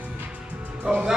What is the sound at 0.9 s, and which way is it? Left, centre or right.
Music, right.